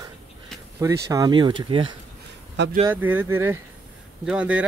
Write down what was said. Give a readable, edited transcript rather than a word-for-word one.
पूरी शाम ही हो चुकी है। अब जो है धीरे धीरे जो अंधेरा।